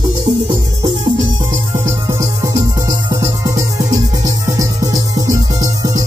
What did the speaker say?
(no speech)